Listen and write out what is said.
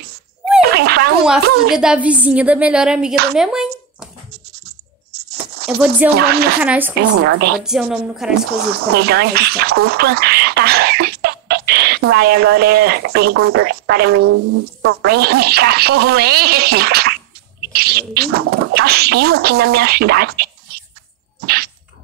Ué, com a filha da vizinha da melhor amiga da minha mãe. Eu vou dizer o nome no canal exclusivo. Vou dizer o nome no canal exclusivo. Então, desculpa. Tá. Vai, agora perguntas para mim. Polêmica, polêmica. Tá frio aqui na minha cidade.